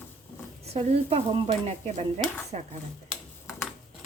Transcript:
ಸ್ವಲ್ಪ ಹೊಂಬಣ್ಣಕ್ಕೆ ಬಂದರೆ ಸಾಕಾಗತ್ತೆ.